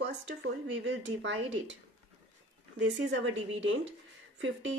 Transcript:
First of all, we will divide it. This is our dividend. 50